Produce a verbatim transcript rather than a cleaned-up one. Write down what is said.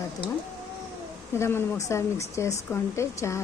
ఇలా మనం ఒకసారి మిక్స్ చేసుకుంటే చాలా.